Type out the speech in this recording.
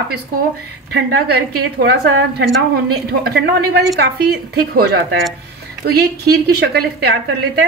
आप इसको ठंडा करके थोड़ा सा ठंडा होने के बाद ये काफ़ी थिक हो जाता है, तो ये खीर की शक्ल इख्तियार कर लेता है।